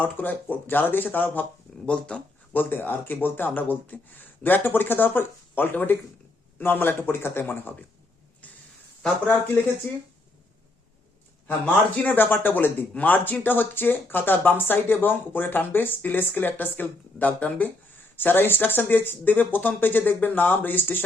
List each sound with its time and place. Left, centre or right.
0.0 s speech: left
1.9 s speech: centre
2.5 s speech: left
11.4 s speech: left